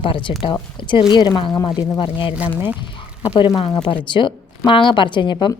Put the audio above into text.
പറിച്ചിട്ടോ. ചെറിയൊരു മാങ്ങ മതി എന്ന് പറഞ്ഞായിരുന്നു അമ്മ. അപ്പോൾ ഒരു മാങ്ങ പറിച്ചു. മാങ്ങ പറിച്ചു കഴിഞ്ഞപ്പം